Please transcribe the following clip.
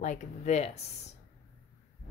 Like this.